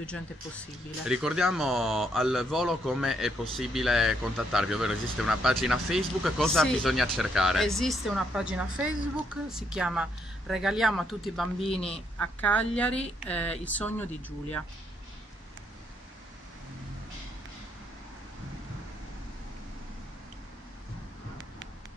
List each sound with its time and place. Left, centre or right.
1.0 s speech: centre
11.7 s a man's voice: centre
12.2 s speech: centre